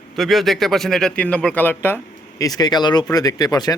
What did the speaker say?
তো ভিউয়ার্স দেখতে পাচ্ছেন এটা 3 নম্বর কালারটা, স্কাই কালারের উপরে দেখতে পাচ্ছেন।